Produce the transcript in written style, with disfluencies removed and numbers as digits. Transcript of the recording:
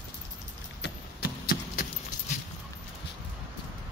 (no speech)